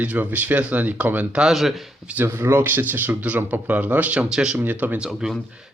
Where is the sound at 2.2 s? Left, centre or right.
Right.